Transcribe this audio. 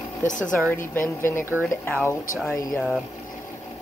This has already been vinegared out. I